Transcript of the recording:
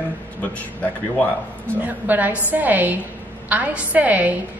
Which that could be a while. So. No, but I say.